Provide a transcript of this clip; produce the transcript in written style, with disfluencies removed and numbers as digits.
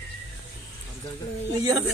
Iya.